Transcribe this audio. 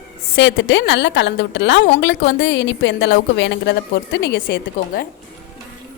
சேர்த்துட்டு நல்லா கலந்து விட்டுடலாம். உங்களுக்கு வந்து இனிப்பு எந்த அளவுக்கு வேணுங்கிறத பொறுத்து நீங்கள் சேர்த்துக்கோங்க.